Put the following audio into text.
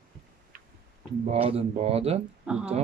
Baden-Baden.